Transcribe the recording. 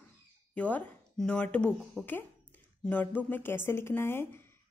Your notebook. Okay, notebook में कैसे लिखना है?